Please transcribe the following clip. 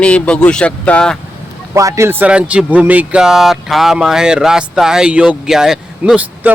बघू शकता, पाटील सरांची भूमिका ठाम आहे, रास्त आहे, योग्य आहे. नुसतं.